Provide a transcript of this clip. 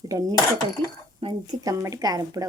వీటన్నిటితో కలిపి మంచి కమ్మటి కారం పొడి.